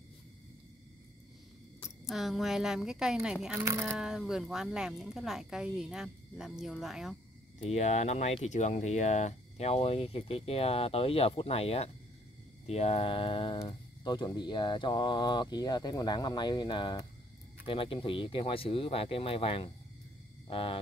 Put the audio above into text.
Ngoài làm cái cây này thì anh vườn của anh làm những cái loại cây gì nữa anh? Làm nhiều loại không? Thì năm nay thị trường thì theo tới giờ phút này á thì tôi chuẩn bị cho cái Tết Nguyên đán năm nay là cây mai kim thủy, cây hoa sứ và cây mai vàng.